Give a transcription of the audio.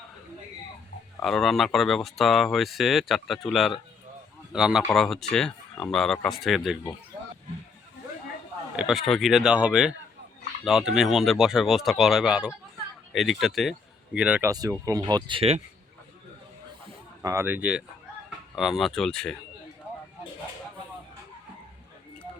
আরও রান্না করার ব্যবস্থা হয়েছে, চারটা চুলার রান্না করা হচ্ছে। আমরা আরও কাছ থেকে দেখব। এ পাশটাও ঘিরে দেওয়া হবে, দাওয়াতে মেহমানদের বসার ব্যবস্থা করা হবে। আরও এই দিকটাতে ঘেরার কার্যক্রম হচ্ছে। আর এই যে রান্না চলছে।